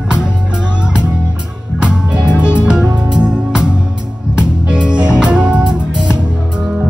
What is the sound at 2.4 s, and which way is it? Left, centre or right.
Music, centre.